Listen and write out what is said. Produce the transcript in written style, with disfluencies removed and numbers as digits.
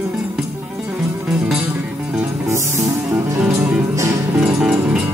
(no speech)